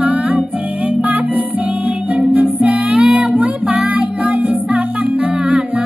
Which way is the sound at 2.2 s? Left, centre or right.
Right.